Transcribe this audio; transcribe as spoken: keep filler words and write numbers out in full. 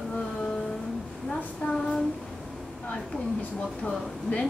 Uh, last time I put in his water, then.